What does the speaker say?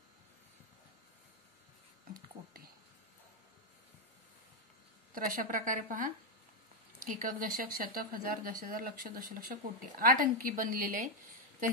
कोटी. तर अशा प्रकारे पहा, एकक, दशक, शतक, हजार, दशहजार, लक्ष, दशलक्ष, कोटी, 8 अंकी बनलेले आहे. तर.